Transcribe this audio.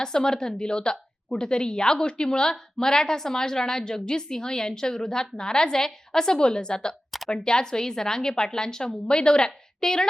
समर्थन दिलं होतं. कुठेतरी या गोष्टीमुळे मराठा समाज राणा जगजित सिंह यांच्या विरोधात नाराज आहे असं बोललं जातं. पण त्याचवेळी जरांगे पाटलांच्या मुंबई दौऱ्यात तेरणा